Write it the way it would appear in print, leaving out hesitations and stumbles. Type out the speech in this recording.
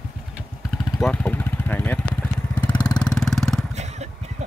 Quá khủng 2 mét.